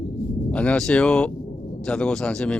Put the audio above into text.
안녕하세요. 자두고 산쌤입니다.